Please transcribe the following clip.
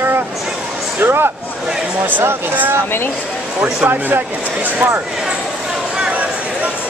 You're up. More seconds. How many? 45 seconds. Be smart.